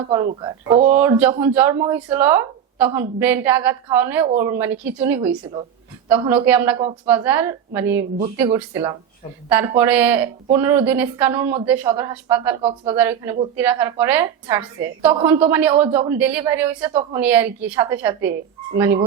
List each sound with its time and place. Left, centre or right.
0.1 s speech: right
0.9 s a woman's voice: centre